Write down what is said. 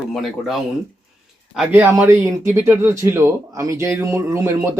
মানে গোডাউন। আগে আমার এই ইনকিউবেটরটা ছিল, আমি যেই রুমের মধ্যে।